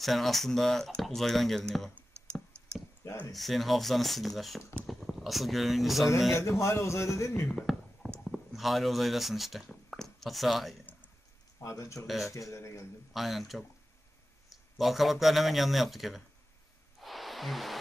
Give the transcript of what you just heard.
Sen aslında uzaydan geldin İbo. Yani. Senin hafızanı sildiler. Asıl görevin insanlığı Uzaydan geldim, hala uzayda değil miyim ben? Hala uzaydasın işte. Hatta Abi ben çok değişik yerlere geldim. Aynen çok. Balkabakların hemen yanına yaptık evi. Ne güzel.